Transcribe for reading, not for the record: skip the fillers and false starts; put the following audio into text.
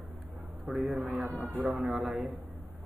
थोड़ी देर में ये अपना पूरा होने वाला है ये।